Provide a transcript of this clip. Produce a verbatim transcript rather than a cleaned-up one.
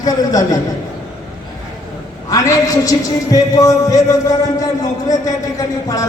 झाले. अनेक सुशिक्षित बेको बेरोजगारांच्या नोकऱ्या त्या ठिकाणी पळाल्या.